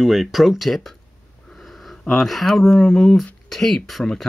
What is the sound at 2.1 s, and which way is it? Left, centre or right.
Speech, centre.